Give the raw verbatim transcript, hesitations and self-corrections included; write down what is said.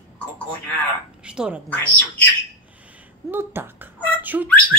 Кукуня. Что, родная? Ну так, чуть-чуть.